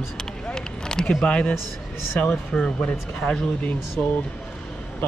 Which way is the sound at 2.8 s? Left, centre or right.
Left.